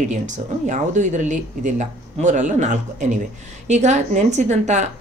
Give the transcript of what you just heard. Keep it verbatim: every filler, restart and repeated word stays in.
Ingredients ಯಾವುದು ಇದರಲ್ಲಿ ಇದಿಲ್ಲ, ಮೂರಲ್ಲ ನಾಲ್ಕು. ಎನಿವೆ, ಈಗ ನೆನೆಸಿದಂಥ.